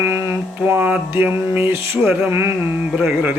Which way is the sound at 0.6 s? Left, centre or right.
Right.